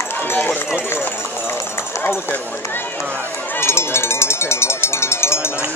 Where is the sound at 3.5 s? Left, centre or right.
Left.